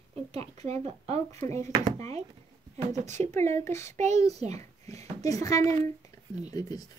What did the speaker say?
En kijk, we hebben ook van even dichtbij we hebben dit superleuke speentje. Dus we gaan hem... En dit is het.